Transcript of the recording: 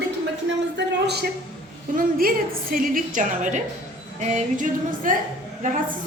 Buradaki makinamızda Roll Shape. Bunun diğer adı selülit canavarı. Vücudumuzda rahatsız